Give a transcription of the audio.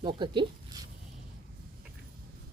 మొక్కకి.